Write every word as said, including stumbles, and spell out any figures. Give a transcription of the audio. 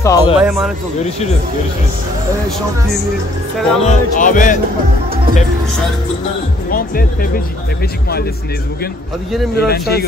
Sağ olun. Allah'a emanet olun. Görüşürüz, görüşürüz. Evet, Show T V. Konu abi tep komple Tepecik, Tepecik mahallesindeyiz bugün. Hadi gelin biraz çay.